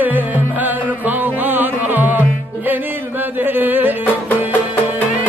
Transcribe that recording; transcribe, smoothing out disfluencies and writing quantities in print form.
Her kavgada yenilmedim ki.